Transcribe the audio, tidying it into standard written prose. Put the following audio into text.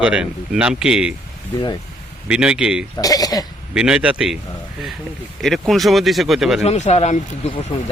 করেন। নাম কি? বিনয়। বিনয় কি? বিনয় তাঁতি। এটা কোন সময় দিছে কইতে পারেন? স্যার, আমি তো দুপুর সময়।